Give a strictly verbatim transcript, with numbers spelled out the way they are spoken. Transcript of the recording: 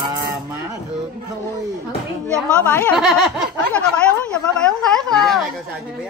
À, má thượng thôi. Giờ mở bảy hả? Cho cậu bảy uống, giờ mở bảy uống thế phải không?